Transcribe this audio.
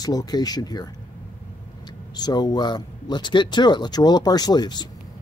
Location here. So let's get to it. Let's roll up our sleeves.